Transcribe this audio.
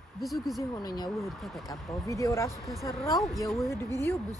ብዙ ጊዜ ሆኖኛል ውህድ ከተቀባው፣ ቪዲዮ ራሱ ከሰራው የውህድ ቪዲዮ ብዙ።